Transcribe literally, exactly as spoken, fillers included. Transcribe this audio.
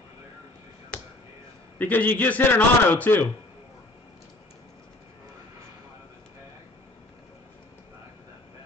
Because you just hit an auto, too.